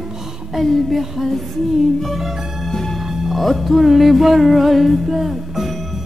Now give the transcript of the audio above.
قلبي حزين أطل برا الباب.